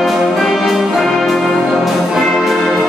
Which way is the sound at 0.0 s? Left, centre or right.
Centre.